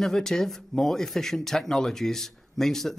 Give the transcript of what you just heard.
Innovative, more efficient technologies means that